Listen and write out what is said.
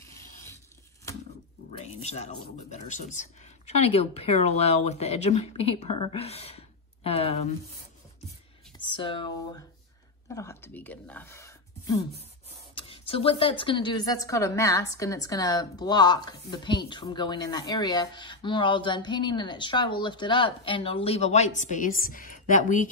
Arrange that a little bit better. So it's trying to go parallel with the edge of my paper. So that'll have to be good enough. So what that's gonna do is that's called a mask, and it's gonna block the paint from going in that area. And we're all done painting and it's dry, we'll lift it up and it'll leave a white space that we